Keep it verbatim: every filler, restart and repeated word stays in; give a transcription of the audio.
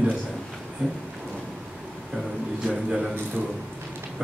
Saya, ya. Kalau di jalan-jalan itu.